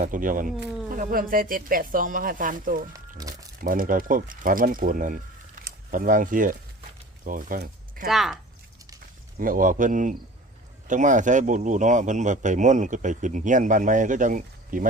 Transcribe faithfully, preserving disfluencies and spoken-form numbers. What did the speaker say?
ตัวเดียวกัน มันก็เพิ่มใส่เจ็ดแปดสองมาค่ะสามตัว มานี่ก็ควบฝันวันโกนนั่นฝันวางเสียก็ให้ฟัง จ้า แม่ออกเพิ่นจังมาใช้บุรู้เนาะเพิ่นไปม่วนก็ไปขึ้นเฮียนบ้านใหม่ก็จังปีใหม่